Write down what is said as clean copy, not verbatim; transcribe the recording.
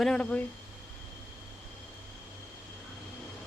അവനെവിടെ പോയി?